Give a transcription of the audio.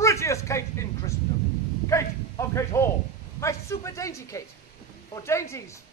Prettiest Kate in Christendom. Kate of Kate Hall. My super dainty Kate. For dainties.